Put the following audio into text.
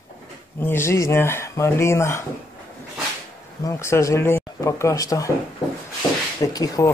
Не жизнь, а малина. Но, к сожалению, пока что таких.